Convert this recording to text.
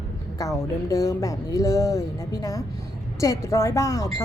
เก่าเดิมๆแบบนี้เลยนะพี่นะ 700 บาท